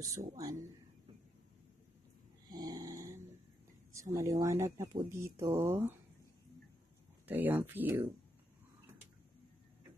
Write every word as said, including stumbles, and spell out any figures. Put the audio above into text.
Suan. Ayan. So, maliwanag na po dito. Ito yung view.